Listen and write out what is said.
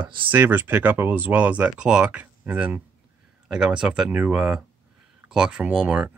Savers pickup as well as that clock, and then I got myself that new clock from Walmart.